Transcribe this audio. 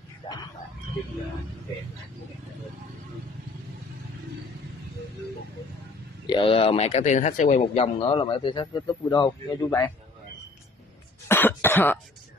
Giờ mẹ Cát Tiên khách sẽ quay một vòng nữa là mẹ Tiên khách kết thúc video nha chú bạn.